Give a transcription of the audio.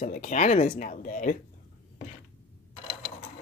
So the cannon is now dead.